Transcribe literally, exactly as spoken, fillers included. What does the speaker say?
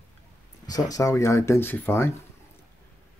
So that's how you identify.